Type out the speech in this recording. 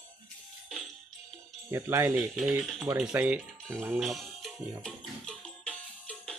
เฮ็ดไล่เหล็กเลยบ่ได้ใส่ข้างหลังนะครับนี่ครับ